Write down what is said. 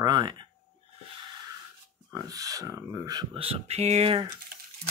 Right. Let's move some of this up here.